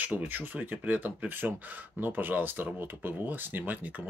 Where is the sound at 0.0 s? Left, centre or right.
Right.